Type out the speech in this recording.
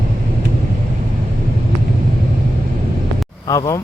അപ്പം